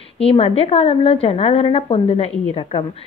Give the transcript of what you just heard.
ఈ మధ్యకాలంలో జనాదరణ పొందిన ఈ రకం.